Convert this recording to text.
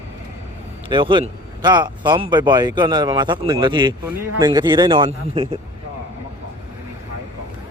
เร็วขึ้น ถ้าซ้อมบ่อยๆ ก็น่าจะประมาณสัก1 นาที ตัวนี้ครับ 1 นาทีได้นอน ก็เอามาเกาะใช้เกาะ